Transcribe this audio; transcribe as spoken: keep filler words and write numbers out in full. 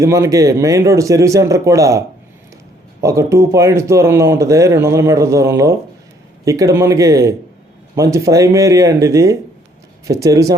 ఇది మనకి main road service centre కూడా ఒక టూ పాయింట్స్ దూరంలో ఉంటుంది, రెండు వందల మీటర్ల దూరంలో. ఇక్కడ మనకి మంచి ప్రైమ్ ఏరియా అండి ఇది. చెరువు.